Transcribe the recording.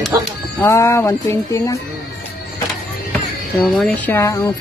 Ah, 120 na. So, mo ni siya ang.